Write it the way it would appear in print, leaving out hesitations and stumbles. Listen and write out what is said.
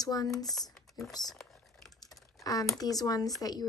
Ones, oops. These ones that you